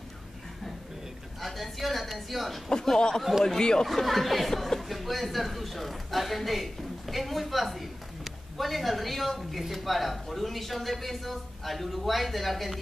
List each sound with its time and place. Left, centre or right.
1.4 s a woman's voice: centre
2.7 s speech: centre
3.8 s speech: centre